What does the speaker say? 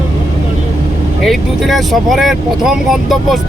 এই দুদিনের সফরের প্রথম গন্তব্য।